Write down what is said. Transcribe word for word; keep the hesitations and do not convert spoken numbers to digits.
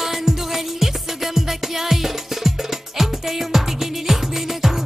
عنده غالي نفسه جنبك يعيش. إمتى يوم تجيني ليه بينك.